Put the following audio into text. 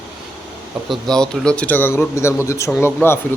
আপনার দাওয়াত রইল চিটাগাং রোড, মিনার মসজিদ সংলগ্ন আফির।